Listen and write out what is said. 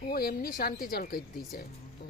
ও এমনি শান্তি জল করে দিয়েছে।